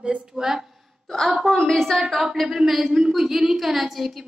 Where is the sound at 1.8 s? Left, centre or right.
Centre.